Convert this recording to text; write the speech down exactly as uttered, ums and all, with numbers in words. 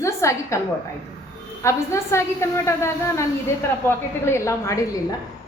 Business ಆಗಿ convert ಆಯಿತು. ಆ ಬಿಸ್ನೆಸ್ ಆಗಿ ಕನ್ವರ್ಟ್ ಆದಾಗ ನಾನು ಇದೇ ಥರ ಪಾಕೆಟ್ಗಳು ಎಲ್ಲ ಮಾಡಿರಲಿಲ್ಲ.